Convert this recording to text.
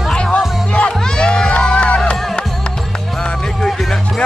បាទនេះគឺជាអ្នកឈ្នះ។